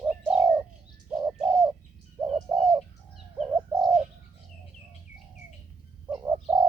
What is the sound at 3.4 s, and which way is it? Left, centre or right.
Bird, centre.